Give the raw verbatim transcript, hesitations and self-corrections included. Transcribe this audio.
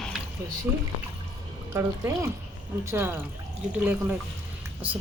వేసి కడిగితే మంచిగా జిడ్డు లేకుండా. అసలు.